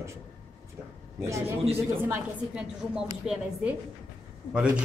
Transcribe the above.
Final. Mersi. E nou pe koze Michael Sik, touzour manm di PMSD. Valer di